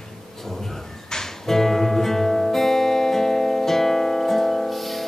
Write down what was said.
Lord, I'm holding.